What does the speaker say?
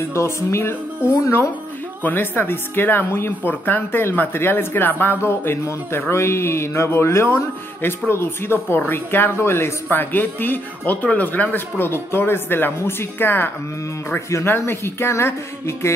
2001 con esta disquera muy importante. El material es grabado en Monterrey, Nuevo León. Es producido por Ricardo El Spaguetti, otro de los grandes productores de la música regional mexicana y que